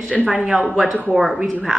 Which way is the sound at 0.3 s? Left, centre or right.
Centre.